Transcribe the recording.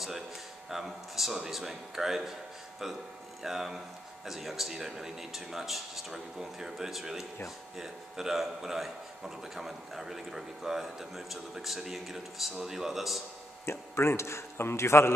So facilities weren't great, but as a youngster you don't really need too much, just a rugby ball and pair of boots really. Yeah. But when I wanted to become a really good rugby player, I had to move to the big city and get into a facility like this. Yeah, brilliant. You've had a